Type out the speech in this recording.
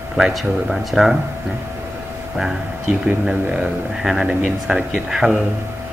ផ្លែឈើឲ្យបានច្រើនណា បាទ ជៀសវាងនៅអាហារណាដែលមានសារជាតិហឹរ។